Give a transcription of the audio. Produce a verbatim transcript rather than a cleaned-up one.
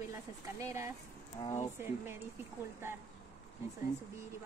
Las escaleras y se Ah, ok. me dificulta eso de subir y.